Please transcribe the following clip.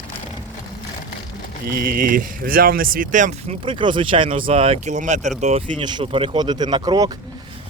І взяв не свій темп. Ну, прикро, звичайно, за кілометр до фінішу переходити на крок.